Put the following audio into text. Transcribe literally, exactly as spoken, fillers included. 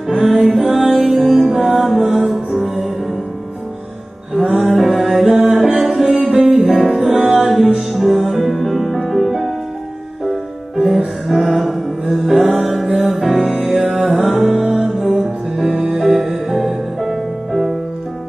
היין במרתף, הלילה את ליבי אקרא לשניים, לך ולגביע הנוטף.